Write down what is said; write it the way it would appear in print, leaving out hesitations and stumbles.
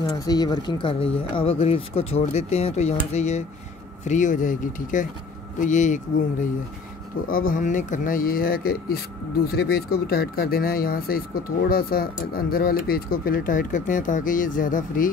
यहाँ से ये वर्किंग कर रही है। अब अगर इसको छोड़ देते हैं तो यहाँ से ये फ्री हो जाएगी, ठीक है। तो ये एक घूम रही है। तो अब हमने करना ये है कि इस दूसरे पेच को भी टाइट कर देना है। यहाँ से इसको थोड़ा सा अंदर वाले पेच को पहले टाइट करते हैं ताकि ये ज़्यादा फ्री।